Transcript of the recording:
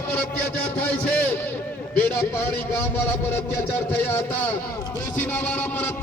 પર અત્યાચાર થાય છે. બેડા પાણી ગામવાળા પર અત્યાચાર થયા હતા, કોસીનાવાળા પર.